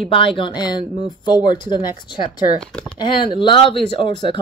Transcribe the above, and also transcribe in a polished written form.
Bygone and move forward to the next chapter. And love is also